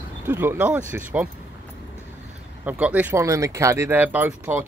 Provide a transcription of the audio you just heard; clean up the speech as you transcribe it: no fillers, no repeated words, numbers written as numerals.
Does look nice, this one. I've got this one and the Caddy. They're both part